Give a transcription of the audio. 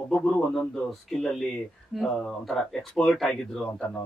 ಒಬ್ಬೊಬ್ರು ಒಂದೊಂದು ಸ್ಕಿಲ್ ಅಲ್ಲಿ ಒಂಥರ ಎಕ್ಸ್ಪರ್ಟ್ ಆಗಿದ್ರು ಅಂತ.